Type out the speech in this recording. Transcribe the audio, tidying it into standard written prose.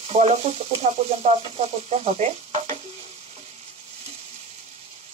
বলক ওঠা পর্যন্ত অপেক্ষা করতে হবে।